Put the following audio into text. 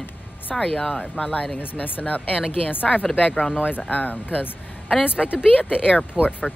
Sorry, y'all, if my lighting is messing up. And again, sorry for the background noise, because I didn't expect to be at the airport for